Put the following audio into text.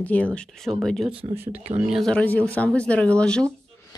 Надеялась, что все обойдется, но все-таки он меня заразил. Сам выздоровел, а жил.